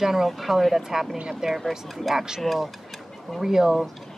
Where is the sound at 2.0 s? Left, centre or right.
Centre.